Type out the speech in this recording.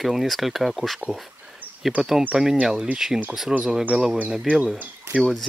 Несколько окушков. И потом поменял личинку с розовой головой на белую. И вот здесь.